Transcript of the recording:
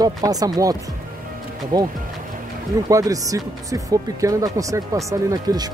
Só passa moto, tá bom? E um quadriciclo, se for pequeno, ainda consegue passar ali naqueles